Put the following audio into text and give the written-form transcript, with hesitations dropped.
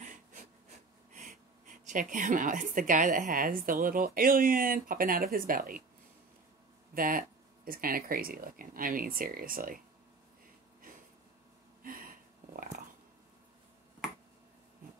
Check him out. It's the guy that has the little alien popping out of his belly. That is kind of crazy looking. I mean, seriously. Wow.